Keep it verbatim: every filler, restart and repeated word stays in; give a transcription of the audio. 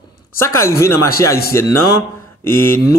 Ça qui arrive dans le marché haïtien nan, et nous.